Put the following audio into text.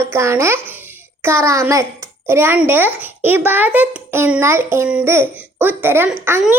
ാണ് കറാമത്ത്. 2. ഇബാദത്ത് എന്നാൽ എന്ത്? ഉത്തരം.